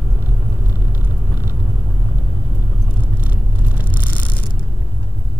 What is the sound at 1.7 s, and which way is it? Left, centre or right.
Vehicle, centre.